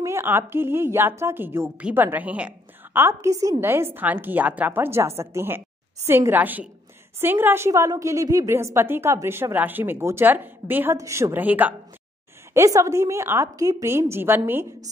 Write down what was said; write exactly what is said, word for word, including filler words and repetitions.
में आपके लिए यात्रा के योग भी बन रहे हैं। आप किसी नए स्थान की यात्रा पर जा सकते हैं। सिंह राशि। सिंह राशि वालों के लिए भी बृहस्पति का वृषभ राशि में गोचर बेहद शुभ रहेगा। इस अवधि में आपके प्रेम जीवन में।